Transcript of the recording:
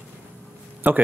Okay.